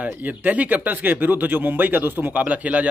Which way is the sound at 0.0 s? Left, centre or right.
Right.